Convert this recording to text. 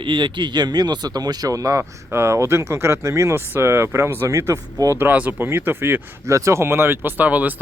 І які є мінуси, тому що на один конкретний мінус прям замітив, одразу помітив. І для цього ми навіть поставили.